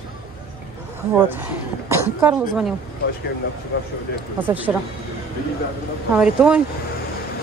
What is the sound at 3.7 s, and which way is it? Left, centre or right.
Speech, left.